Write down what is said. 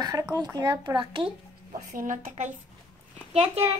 Bajar con cuidado por aquí, por si no te caes. Ya te.